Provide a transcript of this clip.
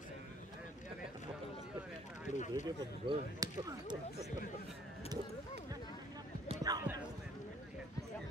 Blodtrykket på bunn.